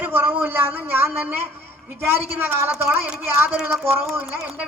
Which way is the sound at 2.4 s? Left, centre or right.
Right.